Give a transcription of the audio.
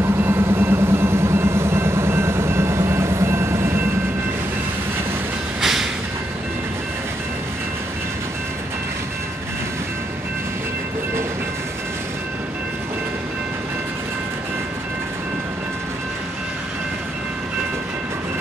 (no speech)